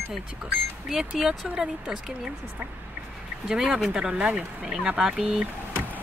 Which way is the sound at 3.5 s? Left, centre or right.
Centre.